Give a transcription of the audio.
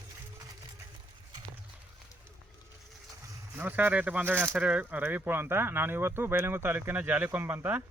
ನಮಸ್ಕಾರ ರೈತ ಬಾಂಧವ, ಹೆಸರು ರವಿ ಪೋಳ್ ಅಂತ. ನಾನು ಇವತ್ತು ಬೈಲಹೊಂಗಲ ತಾಲೂಕಿನ ಜಾಲಿಕೊಂಬ ಅಂತ.